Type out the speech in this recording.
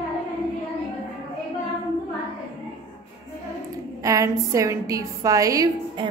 And 75